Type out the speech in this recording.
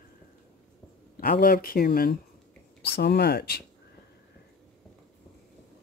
I love cumin so much.